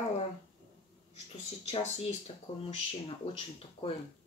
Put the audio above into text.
Что сейчас есть такой мужчина, очень такой.